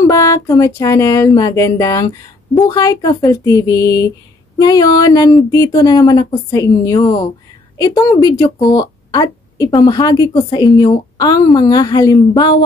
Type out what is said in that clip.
Back to my channel, Magandang Buhay Kafil TV. Ngayon, nandito na naman ako sa inyo. Itong video ko at ipamahagi ko sa inyo ang mga halimbawa.